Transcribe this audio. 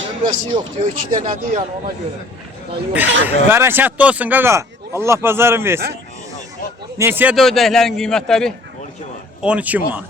Nömrəsi yox diyor. İki dənədir yəni ona görə. Daha yox. Bərəkətli olsun qaqa. Allah bazarın versin. Neçəyə ördəklərin qiymətləri? 12 manat. 12 manat.